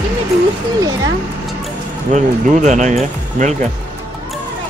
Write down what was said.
ये मैं दूध क्यों ले रहा? वो दूध है ना, ये मिल्क है।